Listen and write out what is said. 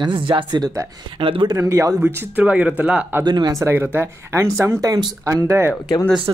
Chances ಜಾಸ್ತಿ ಇರುತ್ತೆ. And ಅದು ಬಿಟ್ಟರೆ ನಿಮಗೆ ಯಾವುದು ವಿಚಿತ್ರವಾಗಿರುತ್ತಲ್ಲ ಅದು ನಿಮ್ಗೆ ಆನ್ಸರ್ ಆಗಿರುತ್ತೆ. ಆ್ಯಂಡ್ ಸಮ್ಟೈಮ್ಸ್ ಅಂದರೆ ಕೆಲವೊಂದಷ್ಟು.